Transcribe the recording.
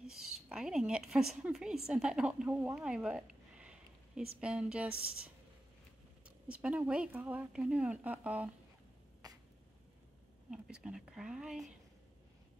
He's fighting it for some reason. I don't know why, but he's been awake all afternoon. Uh-oh. I don't know if he's gonna cry.